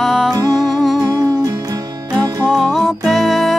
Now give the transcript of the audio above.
ง จะขอเป็